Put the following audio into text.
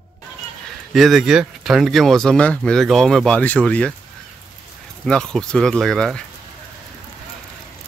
ये देखिए ठंड के मौसम में मेरे गांव में बारिश हो रही है, इतना खूबसूरत लग रहा है।